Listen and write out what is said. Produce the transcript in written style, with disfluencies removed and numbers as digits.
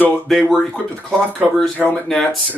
So they were equipped with cloth covers, helmet nets,